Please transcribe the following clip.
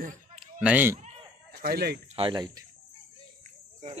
नहीं, highlight. Highlight.